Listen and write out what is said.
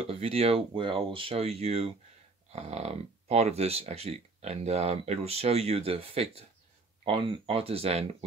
A video where I will show you part of this actually, and it will show you the effect on Artizan